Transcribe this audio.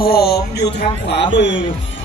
หอมอยู่ทางขวามือ